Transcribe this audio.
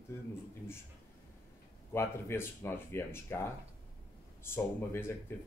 Nos últimos 4 vezes que nós viemos cá, só uma vez é que teve.